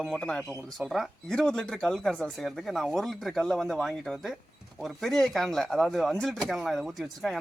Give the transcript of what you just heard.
மட்டும் நான் இப்போ உங்களுக்கு சொல்கிறேன். 20 லிட்டர் கல் கரைசல் செய்கிறதுக்கு நான் 1 லிட்டர் கல்லை வந்து வாங்கிட்டு வந்து ஒரு பெரிய கேனில், அதாவது 5 லிட்டர் கேனில் நான் இதை ஊற்றி வச்சிருக்கேன்.